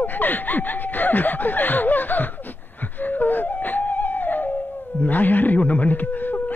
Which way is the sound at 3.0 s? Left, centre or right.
Left.